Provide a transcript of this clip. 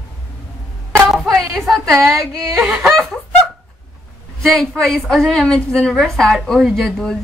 Então foi isso a tag. Gente, foi isso. Hoje é minha mãe fez aniversário. Hoje, dia 12.